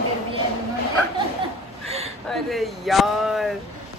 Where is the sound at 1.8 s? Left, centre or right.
Right.